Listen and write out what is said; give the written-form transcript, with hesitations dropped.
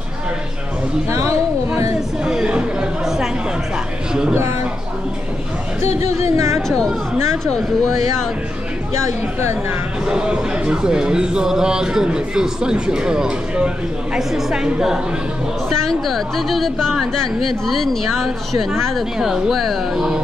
然后我们这是三个是吧？对啊，这就是 nachos，nachos 我也要一份啊。不对，我是说他这3选2啊。还是三个？三个，这就是包含在里面，只是你要选它的口味而已。